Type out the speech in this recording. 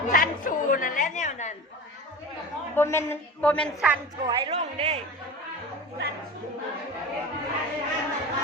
สั่นสู้นั่นแหละแนวนั้น บ่แม่นสั่นถอยลงเด้ สั่นสู้